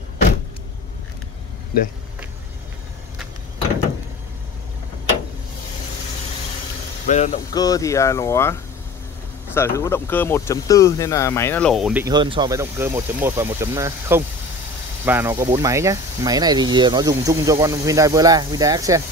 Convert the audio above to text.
Đây. Về động cơ thì nó sở hữu động cơ 1.4 nên là máy nó nổ ổn định hơn so với động cơ 1.1 và 1.0. Và nó có 4 máy nhé. Máy này thì nó dùng chung cho con Hyundai Verna, Hyundai Accent.